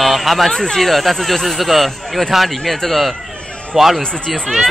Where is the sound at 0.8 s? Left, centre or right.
Centre.